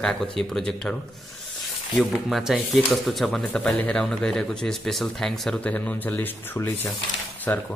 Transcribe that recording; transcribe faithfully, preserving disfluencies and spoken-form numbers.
आएको थिए प्रोजेक्टहरू। यो बुकमा चाहिँ के कस्तो छ भन्ने तपाईँले हेराउन गइरहेको छु। स्पेसल थ्याङ्क्सहरू त हेर्नुहुन्छ, लिस्ट ठुलै छ सरको।